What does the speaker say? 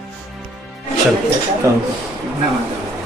ચાલો.